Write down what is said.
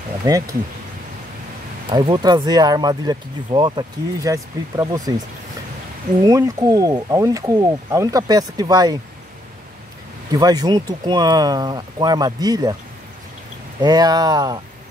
Ela vem aqui. Aí eu vou trazer a armadilha aqui de volta aqui e já explico para vocês. A única peça que vai junto com a armadilha é a